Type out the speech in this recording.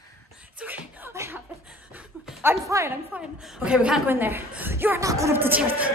It's okay, I have it. I'm fine, I'm fine. Okay, we can't go in there. You are not going up the stairs.